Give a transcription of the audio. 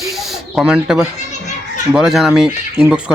কমেন্টে বলে যান, আমি ইনবক্স।